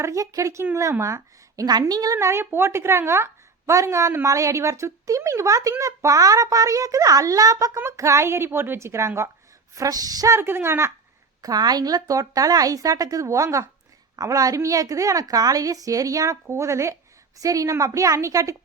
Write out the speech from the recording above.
நிறைய கிடைக்குங்களாம்மா. எங்கள் அண்ணிங்களும் நிறைய போட்டுக்கிறாங்க பாருங்க. அந்த மலை அடிவார சுற்றியுமே இங்கே பார்த்தீங்கன்னா பாறை பாறையாக இருக்குது. எல்லா பக்கமும் காய்கறி போட்டு வச்சுக்கிறாங்க. ஃப்ரெஷ்ஷாக இருக்குதுங்க. ஆனால் காய்ங்களை தொட்டாலே ஐசாட்டக்குது போங்க, அவ்வளோ அருமையாக இருக்குது. ஆனால் காலையிலேயே சரியான கூதல். சரி, நம்ம அப்படியே அன்னிக்காட்டுக்கு.